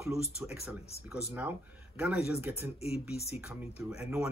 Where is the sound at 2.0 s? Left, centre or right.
Centre.